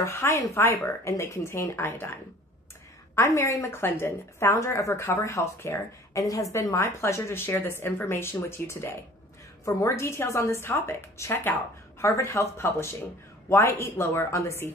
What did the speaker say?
They're high in fiber and they contain iodine. I'm Mary McClendon, founder of Ricovr Healthcare, and it has been my pleasure to share this information with you today. For more details on this topic, check out Harvard Health Publishing, Why Eat Lower on the C.